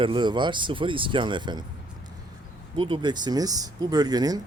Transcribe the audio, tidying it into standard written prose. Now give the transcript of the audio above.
Var, sıfır iskanlı efendim. Bu dubleksimiz bu bölgenin